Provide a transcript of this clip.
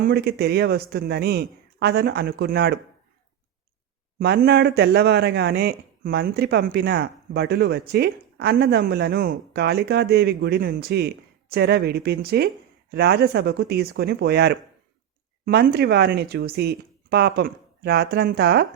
తమ్ముడికి తెలియవస్తుందని అతను అనుకున్నాడు. మర్నాడు తెల్లవారగానే మంత్రి పంపిన భటులు వచ్చి అన్నదమ్ములను కాళికాదేవి గుడి నుంచి చెర విడిపించి రాజసభకు తీసుకొని పోయారు. మంత్రి వారిని చూసి, పాపం రాత్రంతా